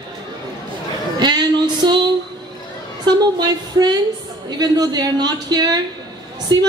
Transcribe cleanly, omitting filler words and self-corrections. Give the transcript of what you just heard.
And also some of my friends, even though they are not here, Sima.